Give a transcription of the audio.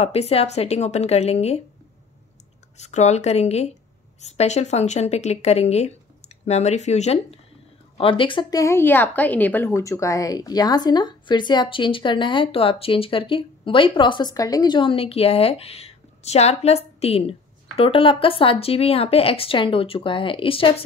वापस से आप सेटिंग ओपन कर लेंगे, स्क्रॉल करेंगे, स्पेशल फंक्शन पे क्लिक करेंगे, मेमोरी फ्यूजन, और देख सकते हैं ये आपका इनेबल हो चुका है। यहाँ से ना फिर से आप चेंज करना है तो आप चेंज करके वही प्रोसेस कर लेंगे जो हमने किया है। 4 + 3 टोटल आपका 7 GB यहाँ पे एक्सटेंड हो चुका है। इस टाइप से।